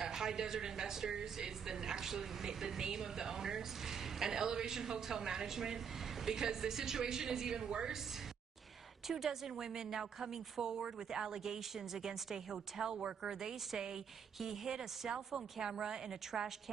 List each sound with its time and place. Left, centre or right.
0.0 s a woman's voice: right
9.0 s a woman's voice: centre
14.8 s a woman's voice: right